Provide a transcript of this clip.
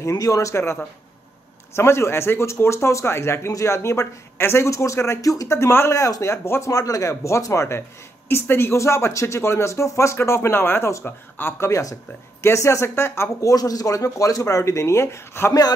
Hindi honours कर रहा था, समझ लो ऐसा ही कुछ कोर्स था उसका, एग्जैक्टली मुझे याद नहीं है, बट ऐसा ही कुछ कोर्स कर रहा है। क्यों इतना दिमाग लगाया उसने यार, बहुत स्मार्ट लड़का है, बहुत स्मार्ट है। इस तरीके से आप अच्छे अच्छे कॉलेज में आ सकते हो। First cut off में नाम आया था उसका, आपका भी आ सकता है। कैसे आ सकता है? आपको course versus college में कॉलेज को प्रायोरिटी देनी है। हमें।